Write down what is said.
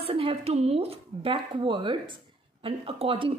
Person have to move backwards and according